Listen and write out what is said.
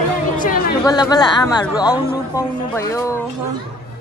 बल्ल बल्ल आमाहरू आउनु पाउनु भयो।